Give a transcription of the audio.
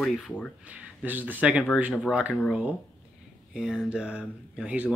44. This is the second version of Rock and Roll, and you know, he's the